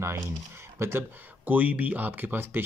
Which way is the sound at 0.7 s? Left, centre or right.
Right.